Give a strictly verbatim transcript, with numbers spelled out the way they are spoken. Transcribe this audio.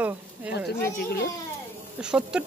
কত নিয়েছে এগুলো? সত্তর।